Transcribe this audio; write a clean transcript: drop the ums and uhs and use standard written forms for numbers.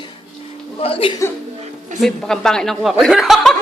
Wag. Uy, baka pangit ng kuha ko yun.